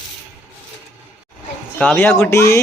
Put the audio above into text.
Kavya குட்டி.